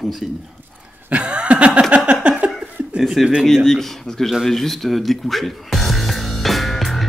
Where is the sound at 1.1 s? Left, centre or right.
Right.